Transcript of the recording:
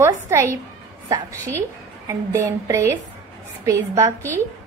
First type Sakshi and then press spacebar key.